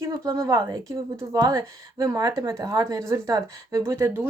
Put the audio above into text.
Які ви планували, які ви будували, ви матимете гарний результат. Ви будете дуже.